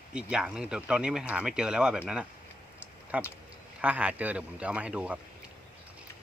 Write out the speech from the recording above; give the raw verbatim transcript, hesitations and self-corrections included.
อีกอย่างหนึ่งแต่ตอนนี้ไม่หาไม่เจอแล้วว่าแบบนั้นอะ ถ้า ถ้าหาเจอเดี๋ยวผมจะเอามาให้ดูครับ